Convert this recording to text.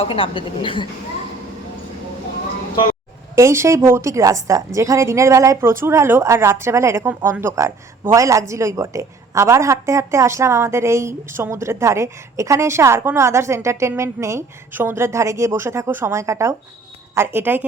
কাউকে নামতে দেবে না। এই সেই ভৌতিক রাস্তা, যেখানে দিনের বেলায় প্রচুর আলো আর রাত্রেবেলা এরকম অন্ধকার। ভয় লাগছিলই বটে। আবার হাঁটতে হাঁটতে আসলাম আমাদের এই সমুদ্রের ধারে। এখানে এসে আর কোনো আদার্স এন্টারটেনমেন্ট নেই, সমুদ্রের ধারে গিয়ে বসে থাকো, সময় কাটাও। আর এটাই।